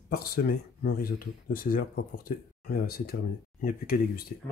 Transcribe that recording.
Parsemer mon risotto de ces herbes pour porter. Voilà, c'est terminé. Il n'y a plus qu'à déguster.